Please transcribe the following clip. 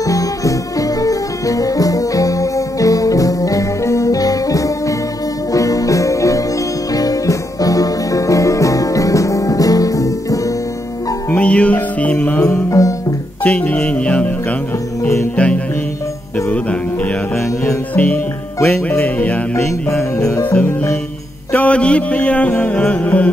မယူစီမံ ကျိတ်ညင်ညံကောင်းငင်တိုင်း တဘုဒ္ဓံခရာတန်ညံစီဝဲလေရမင်းငါတော်စုကြီးတော်ကြီးဖယား။